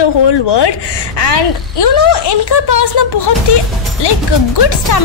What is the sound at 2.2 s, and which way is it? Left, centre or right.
A woman's voice, left.